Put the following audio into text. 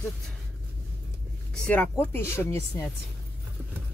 Тут ксерокопии еще мне снять.